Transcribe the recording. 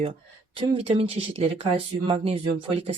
Tüm vitamin çeşitleri, kalsiyum, magnezyum, folik asit.